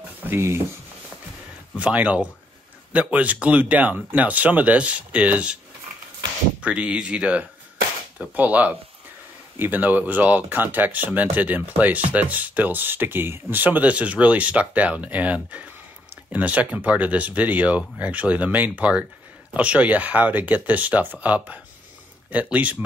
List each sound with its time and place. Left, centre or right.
0.3 s speech: right
1.8 s speech: centre
6.6 s speech: centre